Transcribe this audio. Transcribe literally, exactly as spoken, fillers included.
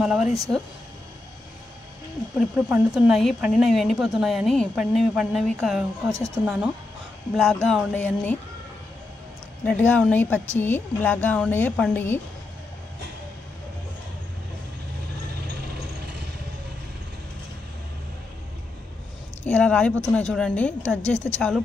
మలబరీస్ ఇప్పుడిప్పుడు పండుతున్నాయి. పండినవి ఎండిపోతున్నాయని పండినవి పండినవి కోసేస్తున్నాను. బ్లాక్గా ఉన్నాయి అన్నీ, రెడ్గా ఉన్నాయి పచ్చి, బ్లాక్గా ఉన్నాయి పండుయి. ఎలా రాలిపోతున్నాయి చూడండి. టచ్ చేస్తే చాలు.